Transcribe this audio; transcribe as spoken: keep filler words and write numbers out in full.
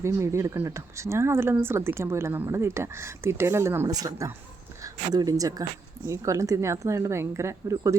Video എടുക്കണ്ട കേട്ടോ. പക്ഷെ ഞാൻ അതിലൊന്നും ശ്രദ്ധിക്കാൻ പോയില്ല. നമ്മുടെ തീറ്റ തീറ്റയിലല്ലേ നമ്മുടെ ശ്രദ്ധ. അതും ഇടിഞ്ചക്ക ഈ കൊല്ലം തിന്നാത്തതായതുകൊണ്ട് ഭയങ്കര ഒരു കൊതി.